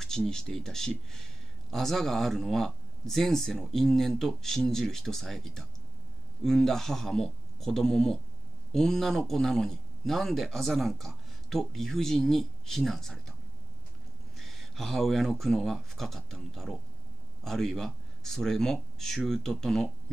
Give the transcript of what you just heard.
口にしていたし、あざがあるのは前世の因縁と信じる人さえいた。産んだ母も子供も女の子なのになんであざなんかと理不尽に非難された。母親の苦悩は深かったのだろう。あるいはそれも舅との。